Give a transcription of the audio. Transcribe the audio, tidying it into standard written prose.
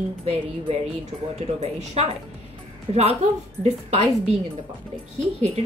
Very, very introverted or very shy. Raghav despised being in the public. He hated